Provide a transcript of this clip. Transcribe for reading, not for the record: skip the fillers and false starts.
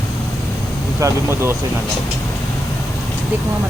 Yung sabi mo 12 na lang. Hindi ko nga.